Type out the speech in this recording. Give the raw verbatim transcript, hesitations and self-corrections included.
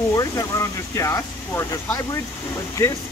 Fours that run on just gas, four are just hybrids, but this